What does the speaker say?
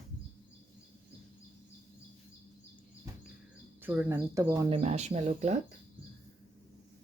చూడండి ఎంత బాగుంది mash melo cloth.